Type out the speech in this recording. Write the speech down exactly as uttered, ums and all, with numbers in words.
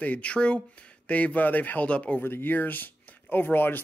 Stayed true. They've, uh, they've held up over the years. Overall, I just